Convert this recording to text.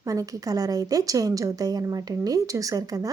మనకి కలర్ అయితే చేంజ్ అవుతాయి అనమాట అండి. చూసారు కదా.